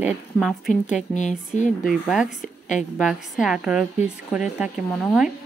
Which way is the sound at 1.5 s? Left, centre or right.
Left.